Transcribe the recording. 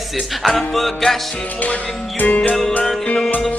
I done forgot shit more than you that learned in the mother.